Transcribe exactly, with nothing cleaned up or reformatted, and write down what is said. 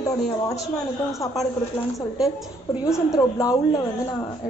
உடைய வாட்ச்மேனுக்கும் சாப்பாடு கொடுக்கலான்னு சொல்லிட்டு ஒரு use and throw பவுலில் வந்து நான்.